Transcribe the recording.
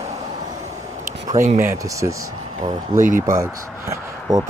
Praying mantises or ladybugs or